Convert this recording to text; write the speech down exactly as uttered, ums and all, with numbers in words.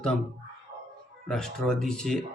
राष्ट्रवादीचे.